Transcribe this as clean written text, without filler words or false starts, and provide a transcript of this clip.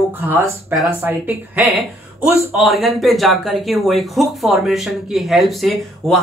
खास पैरासाइटिक है, उस ऑर्गन पे जाकर के वो एक हुक फॉर्मेशन की हेल्प से वहां।